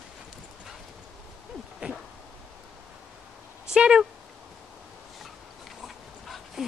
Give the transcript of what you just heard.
Shadow.